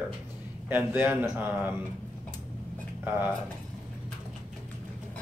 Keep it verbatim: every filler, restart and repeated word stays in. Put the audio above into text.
And then um, uh,